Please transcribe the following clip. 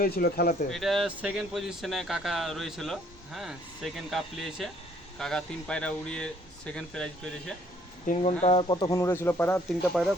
হয়েছিল খেলাতে? এটা সেকেন্ড পজিশনে কাকা রয়েছিল, হ্যাঁ, সেকেন্ড কাপ নিয়েছে কাকা, তিন পায়রা উড়িয়ে সেকেন্ড প্রাইজ পেরেছে। 3 ঘন্টা কতক্ষণ উড়েছিল পায়রা? তিনটা পায়রা।